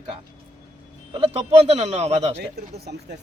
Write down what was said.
ಎಲ್ಲ ತಪ್ಪು ಅಂತ ನನ್ನ ವಾದ ಅಷ್ಟೇ. ರೈತರದ್ದು ಸಂಸ್ಥೆ.